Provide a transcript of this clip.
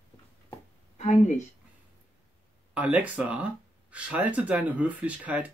Peinlich. Alexa, schalte deine Höflichkeit.